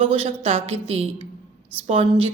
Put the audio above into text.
बघू शकता किती स्पॉन्जी.